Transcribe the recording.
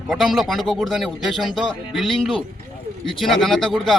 కొట్టంలో పండుకోకూడదనే ఉద్దేశంతో బిల్డింగ్లు ఇచ్చిన ఘనత కూడా.